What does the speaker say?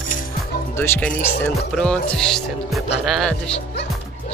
Dois canis sendo prontos, sendo preparados.